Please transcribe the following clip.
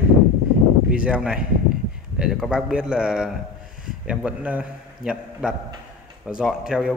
Video này để cho các bác biết là em vẫn nhận đặt và dọn theo yêu.